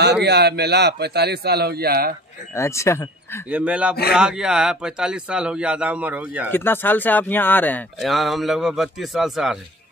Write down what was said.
आ गया है मेला, 45 साल हो गया है। अच्छा, ये मेला बुढ़ा गया है, 45 साल हो गया, आधा उम्र हो गया। कितना साल से आप यहाँ आ रहे हैं? यहाँ हम लगभग 32 साल से आ रहे हैं।